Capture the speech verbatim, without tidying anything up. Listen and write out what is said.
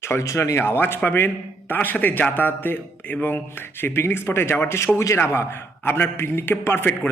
ছলছলানি আওয়াজ পাবেন, তার সাথে যাতায়াতে এবং সেই পিকনিক স্পটে যাওয়ার যে সবুজের আভা আপনার পিকনিককে পারফেক্ট করে।